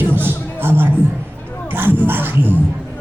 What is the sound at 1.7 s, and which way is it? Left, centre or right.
Music, right.